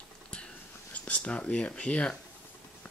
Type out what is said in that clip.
Just to start the app here.